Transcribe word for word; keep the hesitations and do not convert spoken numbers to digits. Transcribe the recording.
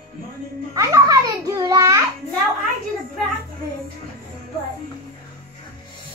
I know how to do that. Now I did a backbend, but.